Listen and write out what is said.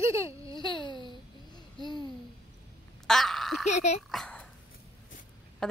Ah!